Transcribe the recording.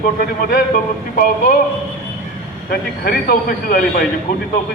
कोठडीमध्ये तो मृत्यू पावतो, त्याची खरी चौकशी झाली पाहिजे, खोटी चौकशी.